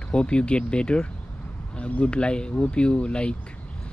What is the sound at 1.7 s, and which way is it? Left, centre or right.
Speech, left.